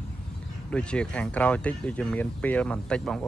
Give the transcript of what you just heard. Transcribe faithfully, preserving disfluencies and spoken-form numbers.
ដូចជាខាងក្រោយតិចដូចជាមានពាលបន្តិចបងប្អូន។